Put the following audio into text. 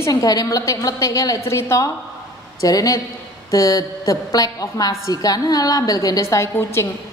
Sing gane meletik-meletik kae lek cerita jarene the plague of majikan, alah, mbel gendes tai kucing.